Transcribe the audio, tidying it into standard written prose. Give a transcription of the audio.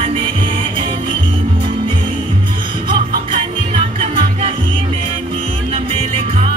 E liʻimu nei. Hoʻokani nā kānaka, hīmeni nā mele.